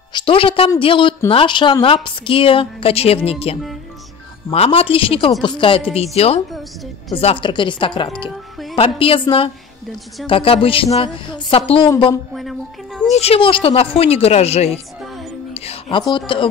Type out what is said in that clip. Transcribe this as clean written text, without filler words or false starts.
Что же там делают наши анапские кочевники? Мама отличника выпускает видео «Завтрак аристократки». Помпезно, как обычно, с апломбом. Ничего, что на фоне гаражей. А вот